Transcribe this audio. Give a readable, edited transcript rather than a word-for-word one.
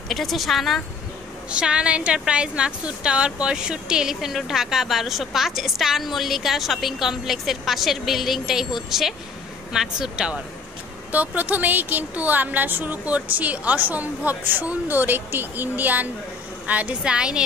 এটা হচ্ছে Shahana enterprise, Maksud tower, 65 elephant road, Dhaka 1205। Eastern Mallika shopping কমপ্লেক্সের পাশের বিল্ডিংটাই হচ্ছে মাকসুদ টাওয়ার। তো প্রথমেই কিন্তু আমরা শুরু করছি অসম্ভব সুন্দর একটি ইন্ডিয়ান ডিজাইনের।